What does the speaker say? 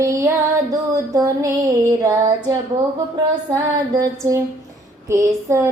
દૂધને રાજભોગ પ્રસાદ છે. કેસર.